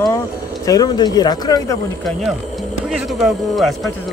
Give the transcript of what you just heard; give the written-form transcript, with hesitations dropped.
자, 여러분들 이게 라크랑이다 보니까요, 흙에서도 가고 아스팔트에서도.